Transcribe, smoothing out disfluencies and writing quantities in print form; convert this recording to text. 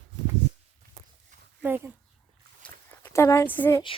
Bakın. Hatta ben size şu